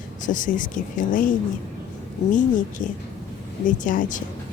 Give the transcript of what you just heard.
Сосиски філейні, мініки дитячі.